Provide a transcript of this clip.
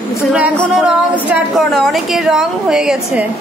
তোমরা এখনো রং স্টার্ট করো না, অনেকের রং হয়ে গেছে।